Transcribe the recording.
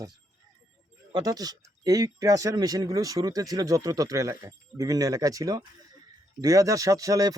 কথা হচ্ছে, এই ক্রাশার মেশিনগুলো শুরুতে ছিল যত্রতত্র এলাকায়, বিভিন্ন এলাকায় ছিল। 2007 সালে।